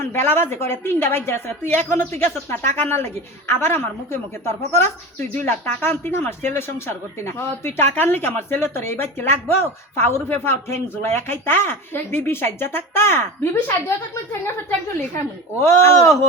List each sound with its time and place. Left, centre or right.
0.0 s a woman's voice: left
15.6 s speech: left